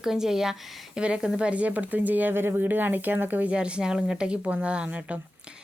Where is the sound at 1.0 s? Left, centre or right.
Centre; by 3.5 s right.